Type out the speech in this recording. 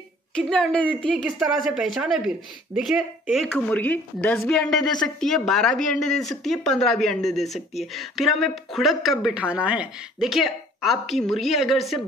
कितने अंडे देती है, किस तरह से पहचाने। फिर देखिए, एक मुर्गी 10 भी अंडे दे सकती है, 12 भी अंडे दे सकती है, 15 भी अंडे दे सकती है। फिर हमें खुड़क कब बिठाना है। देखिए, आपकी मुर्गी अगर से